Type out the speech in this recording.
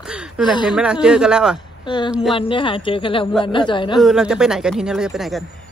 นู่นน่ะเห็นไหมล่ะเจอกันแล้วอ่ะ เออม่วนเนี่ยค่ะ เจอกันแล้วม่วนนะจอยเนาะ เออเราจะไปไหนกันทีนี้เราจะไปไหนกัน